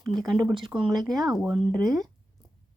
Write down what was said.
இங்கே கண்டுபிடிச்சிருக்கோங்களா இல்லையா? 1.